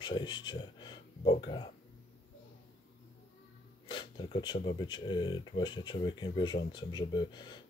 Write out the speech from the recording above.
Przejście Boga. Tylko trzeba być właśnie człowiekiem wierzącym, żeby